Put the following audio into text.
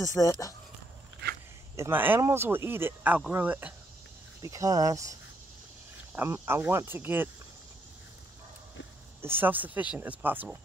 Is that if my animals will eat it, I'll grow it, because I want to get as self-sufficient as possible.